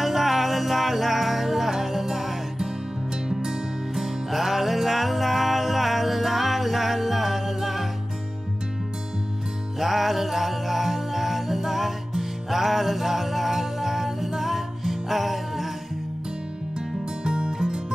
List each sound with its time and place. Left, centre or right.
0.0 s music: centre
3.9 s music: centre
9.8 s music: centre
17.2 s music: right